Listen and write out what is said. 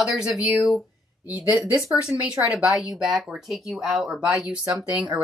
Others of you, this person may try to buy you back or take you out or buy you something or